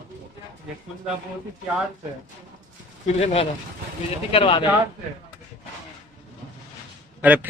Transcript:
ये खुल रहा बहुत ही प्यार से। खुले ना, बेइज्जती करवा दे। प्यार से। अरे।